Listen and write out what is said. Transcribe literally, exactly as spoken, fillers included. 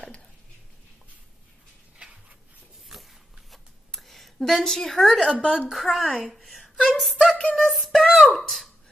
Then she heard a bug cry, "I'm stuck in a spout!"